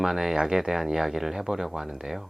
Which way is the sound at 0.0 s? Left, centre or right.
Centre.